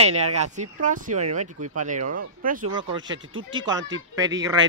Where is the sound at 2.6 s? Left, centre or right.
Right.